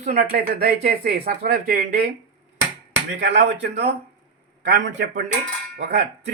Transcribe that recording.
చూస్తున్నట్లయితే దయచేసి సబ్స్క్రైబ్ చేయండి. మీకు ఎలా వచ్చిందో కామెంట్ చెప్పండి. ఒక.